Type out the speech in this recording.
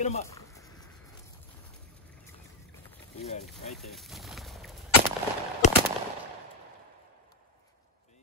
Get him up. Be ready, right there.